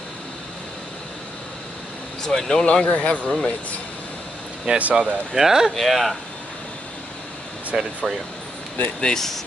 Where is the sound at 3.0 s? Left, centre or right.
Left.